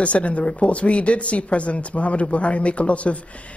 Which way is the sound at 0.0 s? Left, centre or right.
Left.